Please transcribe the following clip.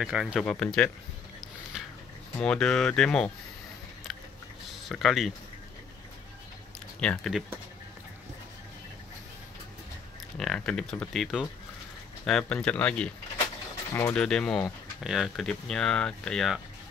Saya akan coba pencet mode demo sekali. Ya, kedip. Ya, kedip seperti itu. Saya pencet lagi mode demo. Ya, kedipnya kayak.